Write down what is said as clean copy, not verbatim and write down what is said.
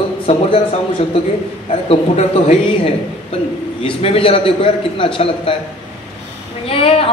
समोरच्याला सांगू शकतो की अरे, कंप्यूटर तो है ही है, पण इसमें भी जरा देखो यार, कितना अच्छा लगता है. म्हणजे.